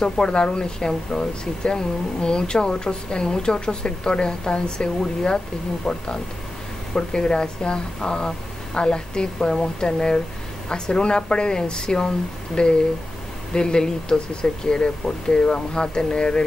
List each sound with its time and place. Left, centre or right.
0.0 s speech: left
5.9 s speech: centre
6.9 s speech: left